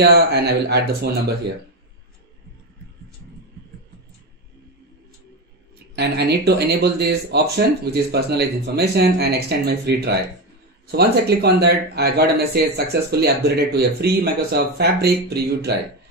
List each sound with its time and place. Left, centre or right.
0.0 s speech: right
5.9 s speech: right